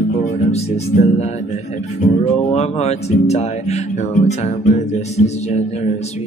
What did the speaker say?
Boredom is the line ahead for a warm heart to die. No time with this is generous. We